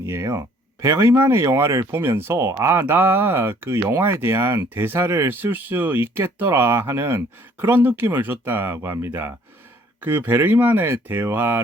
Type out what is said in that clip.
이에요. 베르히만의 영화를 보면서 아, 나 그 영화에 대한 대사를 쓸 수 있겠더라 하는 그런 느낌을 줬다고 합니다. 그 베르히만의 대화.